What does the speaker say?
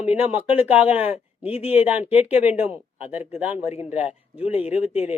இன மக்களுக்காக நீதியை தான் கேட்க வேண்டும். அதற்கு தான் வருகின்ற ஜூலை 27.